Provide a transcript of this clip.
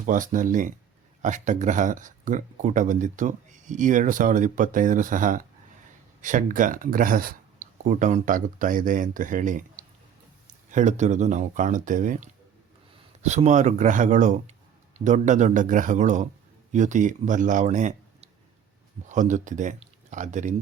ಆಸುಪಾಸಿನಲ್ಲಿ ಅಷ್ಟಗ್ರಹ ಕೂಟ ಬಂದಿತ್ತು. ಈ 2025 ಸಹ ಷಡ್ಗ್ರಹ ಕೂಟ ಉಂಟಾಗುತ್ತಾ ಇದೆ ಅಂತ ಹೇಳುತ್ತಿರುವುದು ನಾವು ಕಾಣುತ್ತೇವೆ. ಸುಮಾರು ಗ್ರಹಗಳು, ದೊಡ್ಡ ದೊಡ್ಡ ಗ್ರಹಗಳು ಯುತಿ ಬದಲಾವಣೆ ಹೊಂದುತ್ತಿದೆ. ಆದ್ದರಿಂದ.